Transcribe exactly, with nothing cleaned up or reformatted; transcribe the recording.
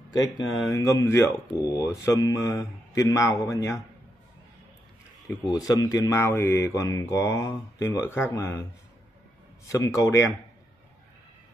Cách ngâm rượu của sâm tiên mao các bạn nhé. Thì củ sâm tiên mao thì còn có tên gọi khác là sâm cau đen.